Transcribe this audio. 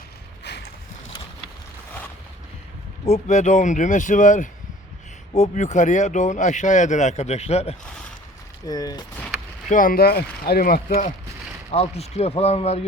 Up ve down düğmesi var. Up yukarıya, down aşağıyadır arkadaşlar. Şu anda Alimak'ta 600 kilo falan var.